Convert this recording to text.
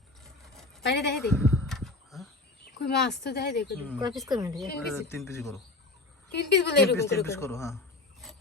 বাইরে দেখাই দে। কই মাছ তো দেখাই দে। কয় পিস করবেন? তিন পিসই করো। তিন পিস বলে এরকম করে। তিন পিস করো, হ্যাঁ।